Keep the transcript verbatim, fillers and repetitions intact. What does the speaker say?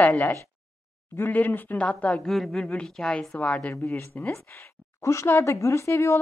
Severler. Güllerin üstünde hatta gül bülbül hikayesi vardır bilirsiniz. Kuşlar da gülü seviyorlar.